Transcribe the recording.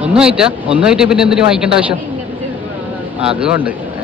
ഒന്നുമായിട്ടാ പിന്നെ എന്തിനു വാങ്ങിക്കേണ്ട ആവശ്യം? അതുകൊണ്ട്.